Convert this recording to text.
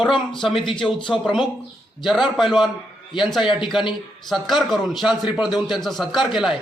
मोहरम समितीचे उत्सव प्रमुख जर्रार पैलवान यांचा या ठिकाणी सत्कार करून शाल श्रीफळ देऊन त्यांचा सत्कार केला आहे.